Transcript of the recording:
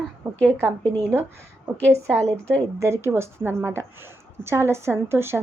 ఒకే కంపెనీలో ఒకే శాలరీతో ఇద్దరికి వస్తుందన్నమాట. చాలా సంతోషంగా.